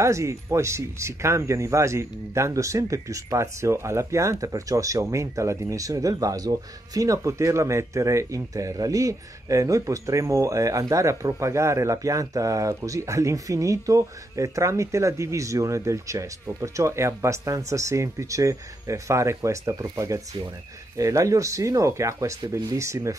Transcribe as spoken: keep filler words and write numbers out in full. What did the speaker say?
Vasi, poi si, si cambiano i vasi dando sempre più spazio alla pianta, perciò si aumenta la dimensione del vaso fino a poterla mettere in terra. Lì eh, noi potremo eh, andare a propagare la pianta così all'infinito eh, tramite la divisione del cespo, perciò è abbastanza semplice eh, fare questa propagazione. Eh, l'aglio orsino, che ha queste bellissime